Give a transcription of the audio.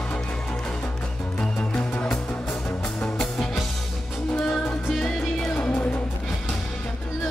Now the dirty away.